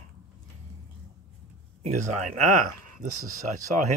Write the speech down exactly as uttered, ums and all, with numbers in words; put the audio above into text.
Design. Ah, this is, I saw him.